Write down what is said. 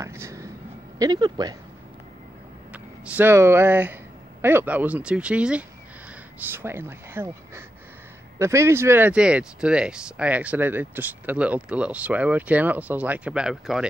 In a good way. So, I hope that wasn't too cheesy. Sweating like hell. The previous video I did to this, I accidentally just a little swear word came out, so I was like, I better record it.